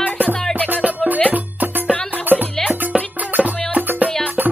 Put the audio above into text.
হাজাৰ ডেকা গাভৰুৱে প্ৰাণ আহুতি দিলে। মৃত্যুৰ সময়ত এয়া।